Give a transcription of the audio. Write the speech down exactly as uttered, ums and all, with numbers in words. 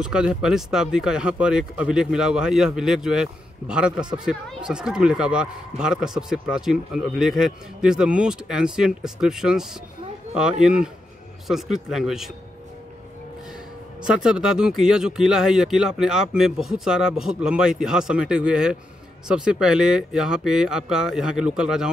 उसका जो है पहली शताब्दी का यहाँ पर एक अभिलेख मिला हुआ है। यह अभिलेख जो है भारत का सबसे संस्कृत में लिखा हुआ भारत का सबसे प्राचीन अभिलेख है। This the most ancient inscriptions in Sanskrit language. साथ साथ बता दूं कि यह जो किला है, यह किला अपने आप में बहुत सारा बहुत लंबा इतिहास समेटे हुए है। सबसे पहले यहाँ पे आपका यहाँ के लोकल राजाओं।